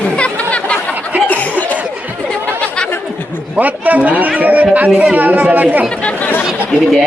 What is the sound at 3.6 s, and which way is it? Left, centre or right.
A man's voice, right.